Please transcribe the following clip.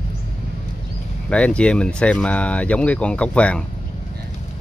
Đấy anh chị em mình xem giống cái con cóc vàng.